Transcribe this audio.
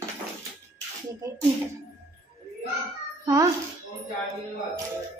ये गए अंदर। हाँ।